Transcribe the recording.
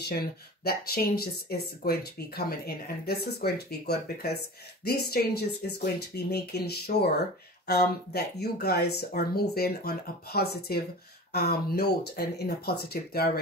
That changes is going to be coming in, and this is going to be good because these changes is going to be making sure that you guys are moving on a positive note and in a positive direction.